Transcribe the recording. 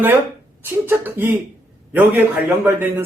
거예요? 진짜 이 여기에 연관되어 있는.